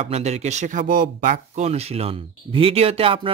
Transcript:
আপনাদেরকে শেখাবো বাক্য অনুশীলন। ভিডিওতে আপনারা।